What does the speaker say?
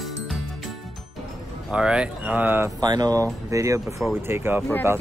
All right, final video before we take off. We're about